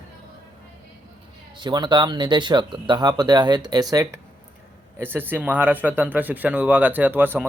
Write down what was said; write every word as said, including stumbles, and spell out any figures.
शिवणकाम निदेशक दहा पदे आहेत. S eight S S C Maharashtra तंत्र शिक्षण विभागाचे अथवा सम.